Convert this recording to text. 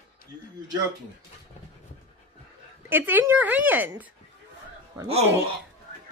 You're joking. It's in your hand. Let me see.